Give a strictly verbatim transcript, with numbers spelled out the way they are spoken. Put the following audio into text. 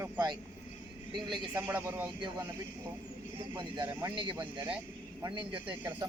ರೂಪಾಯಿ ತಿಂಗಳಿಗೆ ಸಂಬಳ ಬರುವ ಉದ್ಯೋಗವನ್ನು ಬಿಟ್ಟು ಇದಕ್ಕೆ ಬಂದಿದ್ದಾರೆ, ಮಣ್ಣಿಗೆ ಬಂದಿದ್ದಾರೆ. ಮಣ್ಣಿನ ಜೊತೆ ಕೆಲಸ.